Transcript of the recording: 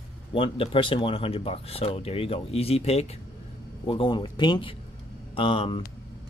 The person won $100. So there you go. Easy pick. We're going with pink.